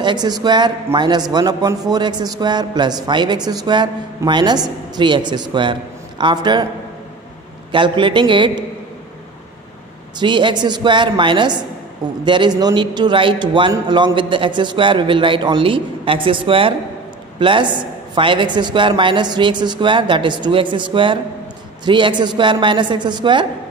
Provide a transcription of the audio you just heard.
X square minus 1 upon 4x square plus 5x square minus 3x square. After calculating it, 3x square minus, there is no need to write 1 along with the x square, we will write only x square plus 5x square minus 3x square, that is 2x square, 3x square minus x square.